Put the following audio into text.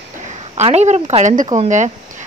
அனைவரும் கலந்துக்கோங்க.